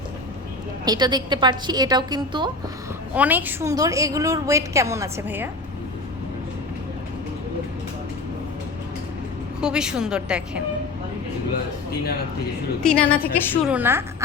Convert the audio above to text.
এটা দেখতে পাচ্ছি, এটাও কিন্তু অনেক সুন্দর। এগুলোর ওয়েট কেমন আছে ভাইয়া? খুবই সুন্দর দেখেন। এগুলো 3 আনা থেকে শুরু। 3 আনা থেকে শুরু না?